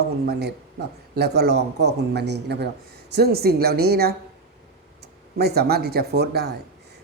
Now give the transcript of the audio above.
ฮุนมาเน็ตเนาะแล้วก็รองก็ฮุนมานีนะพี่น้องซึ่งสิ่งเหล่านี้นะ ไม่สามารถที่จะโฟสได้